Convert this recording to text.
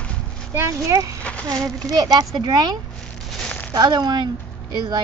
Down here, I don't know if you can see it, that's the drain. The other one is like